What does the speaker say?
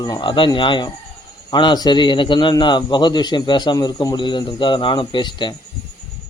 அதான் நியாயம். ஆனால் சரி, எனக்கு என்னென்னா பகவத் விஷயம் பேசாமல் இருக்க முடியலன்றதுக்காக நானும் பேசிட்டேன்.